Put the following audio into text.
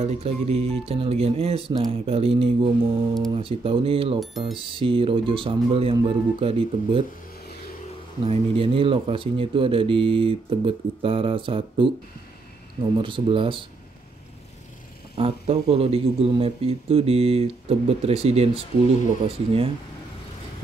Balik lagi di channel GNS. Nah, kali ini gue mau ngasih tahu nih lokasi Rojo Sambel yang baru buka di Tebet. Nah, ini dia nih lokasinya, itu ada di Tebet Utara 1 nomor 11, atau kalau di Google Map itu di Tebet Residence 10 lokasinya.